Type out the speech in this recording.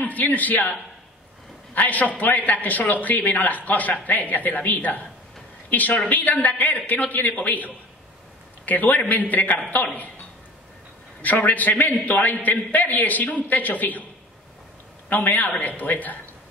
Conciencia a esos poetas que solo escriben a las cosas bellas de la vida y se olvidan de aquel que no tiene cobijo, que duerme entre cartones, sobre el cemento, a la intemperie, sin un techo fijo. No me hables, poeta.